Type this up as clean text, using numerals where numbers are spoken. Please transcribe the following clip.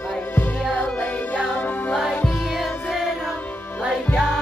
Lai ielejam, lai iedzeram, lai.